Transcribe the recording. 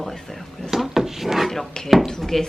있어요. 그래서 이렇게 두 개.